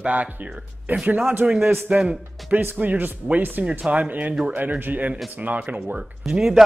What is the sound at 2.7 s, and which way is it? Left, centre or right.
Speech, right.